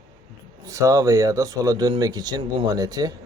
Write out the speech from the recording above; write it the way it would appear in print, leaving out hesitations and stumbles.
Sağa veya da sola dönmek için bu maneti.